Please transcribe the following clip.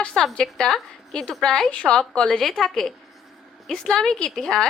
সাবজেক্টটা কিন্তু প্রায় সব কলেজেই থাকে। ইসলামিক ইতিহাস।